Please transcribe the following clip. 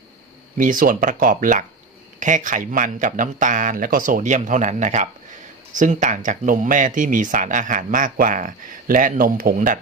มีส่วนประกอบหลักแค่ไขมันกับน้ำตาลและก็โซเดียมเท่านั้นนะครับ ซึ่งต่างจากนมแม่ที่มีสารอาหารมากกว่า และนมผงดัด